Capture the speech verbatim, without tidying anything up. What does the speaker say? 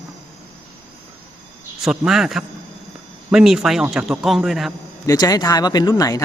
สดมากครับ ไม่มีไฟออกจากตัวกล้องด้วยนะครับ เดี๋ยวจะให้ทายว่าเป็นรุ่นไหน.